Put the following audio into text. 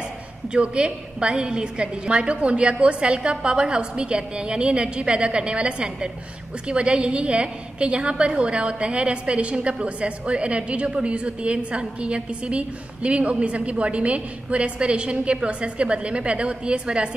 जो कि बाहर रिलीज कर दीजिए। माइटोकॉन्ड्रिया को सेल का पावर हाउस भी कहते हैं, यानी एनर्जी पैदा करने वाला सेंटर। उसकी वजह यही है कि यहाँ पर हो रहा होता है रेस्पिरेशन का प्रोसेस, और एनर्जी जो प्रोड्यूस होती है इंसान की या किसी भी लिविंग ऑर्गेनिज्म की बॉडी में, वो रेस्पिरेशन के प्रोसेस के बदले में पैदा होती है। इस वजह से।